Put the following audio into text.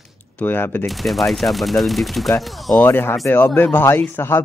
तो यहाँ पे देखते हैं भाई साहब बंदा तो दिख चुका है। और यहाँ पे अबे भाई साहब।